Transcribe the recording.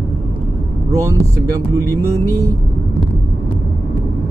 RON 95 ni.